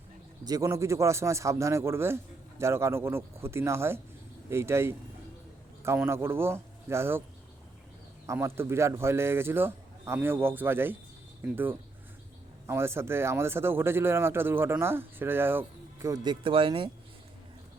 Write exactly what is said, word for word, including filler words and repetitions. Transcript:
যে কোনো কিছু করার সময় সাবধানে করবে, যেন কারো কোনো ক্ষতি না হয়, এইটাই কামনা করব। যাই হোক, আমার তো বিরাট ভয় লেগে গেছিলো। আমিও বক্স বাজাই, কিন্তু আমাদের সাথে আমাদের সাথেও ঘটেছিলো এরকম একটা দুর্ঘটনা। সেটা যাই হোক কেউ দেখতে পায়নি।